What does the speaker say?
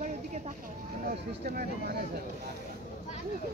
সিস্টেমে।